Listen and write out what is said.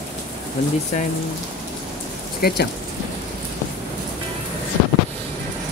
Mendesain SketchUp.